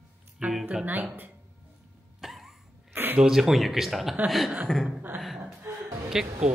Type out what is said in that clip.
夕 At 方。 night. 同時翻訳した。結構。